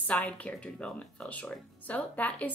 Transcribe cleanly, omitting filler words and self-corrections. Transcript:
Side character development fell short. So that is